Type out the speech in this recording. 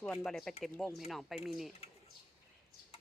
ส่วนบ่ได้ไปเต็มวงพี่น้องไปมินิ